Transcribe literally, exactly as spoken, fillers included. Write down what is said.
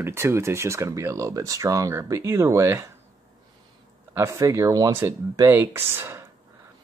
The tooth is just gonna be a little bit stronger. But either way, I figure once it bakes,